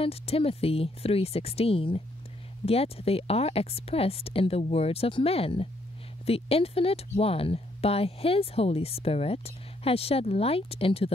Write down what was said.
Timothy 3:16. Yet they are expressed in the words of men. The Infinite One, by His Holy Spirit, has shed light into the